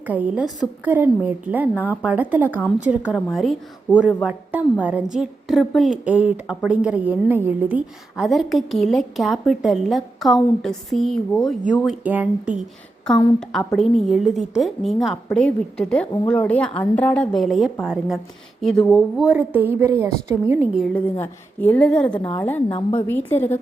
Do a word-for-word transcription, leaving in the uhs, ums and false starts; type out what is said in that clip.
கையில் சுக்கிரன் மேட்டில் நான் படத்தில் காமிச்சிருக்கிற மாதிரி ஒரு வட்டம் வரைஞ்சி ட்ரிபிள் எயிட் அப்படிங்கிற எண்ணை எழுதி அதற்கு கீழே கேபிட்டலில் கவுண்ட் சிஓயூஎன்டி கவுண்ட் அப்படின்னு எழுதிட்டு நீங்கள் அப்படியே விட்டுட்டு உங்களுடைய அன்றாட வேலையை பாருங்கள். இது ஒவ்வொரு தேய்பிறை அஷ்டமியும் நீங்கள் எழுதுங்க. எழுதுறதுனால நம்ம வீட்டில் இருக்க.